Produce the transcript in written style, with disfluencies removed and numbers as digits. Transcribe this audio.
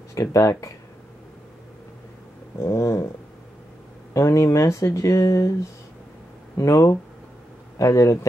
Let's get back. Any messages? Nope. I didn't.